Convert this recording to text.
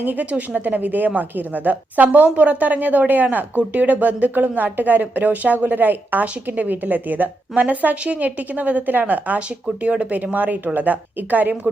ലൈംഗിക ചൂഷണത്തിന് വിധേയമാക്കിയിരുന്നത്. സംഭവം പുറത്തറിഞ്ഞതോടെയാണ് കുട്ടിയുടെ ബന്ധുക്കളും നാട്ടുകാരും രോഷാകുലരായി ആഷിഖിന്റെ വീട്ടിലെത്തിയത്. മനസാക്ഷിയെ ഞെട്ടിക്കുന്ന വിധത്തിലാണ് ആഷിഖ് കുട്ടിയോട് പെരുമാറിയിട്ടുള്ളത്. ഇക്കാര്യം